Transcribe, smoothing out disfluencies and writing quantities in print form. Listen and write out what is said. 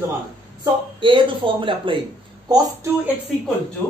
ആണ്. സോ ഏത് formula apply ചെയ്യും? Cos 2x equal to.